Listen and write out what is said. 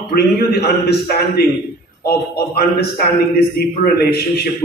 Bring you the understanding of understanding this deeper relationship.